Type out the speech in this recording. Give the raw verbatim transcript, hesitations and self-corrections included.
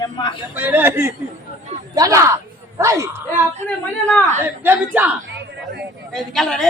அம்மா. ஏண்டா? ஏய். ஏய் அப்பனே மணியனா. டேய், டேய் மிச்சான். ஏய், இது கேளுடா டேய்.